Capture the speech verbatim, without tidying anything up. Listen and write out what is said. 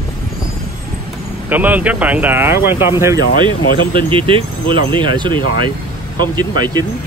Cảm ơn các bạn đã quan tâm theo dõi. Mọi thông tin chi tiết vui lòng liên hệ số điện thoại không chín bảy chín.